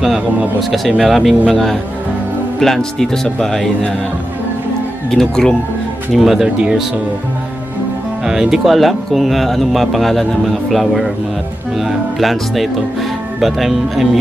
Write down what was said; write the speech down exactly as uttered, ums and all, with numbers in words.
Lang ako, mga boss, kasi maraming mga plants dito sa bahay na ginugroom ni Mother Dear. So uh, hindi ko alam kung uh, anong mga pangalan ng mga flower or mga mga plants na ito, but I'm I'm.